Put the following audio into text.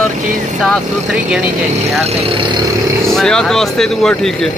اور چیز صاف ستھری گھنݨی چاہیے ہر کہیں۔ صحت واسطے تو وہ ٹھیک ہے۔